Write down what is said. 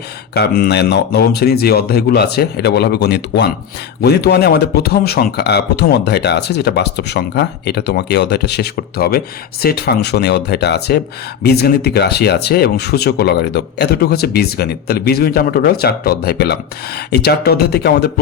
কারণ নবম শ্রেণীর যে অধ্যায়গুলো আছে এটা বলা হবে গণিত 1। গণিত 1-এ আমাদের প্রথম অধ্যায়টা আছে যেটা বাস্তব সংখ্যা, এটা তোমাকে এই অধ্যায়টা শেষ করতে হবে। সেট ফাংশন এই অধ্যায়টা আছে, বীজগাণিতিক রাশি আছে এবং সূচক ও লগারিদম। এতটুকু হচ্ছে বীজগণিত। তাহলে বীজগণিত আমরা টোটাল 4টা অধ্যায় পেলাম। এই 4টা অধ্যায় থেকে আমাদের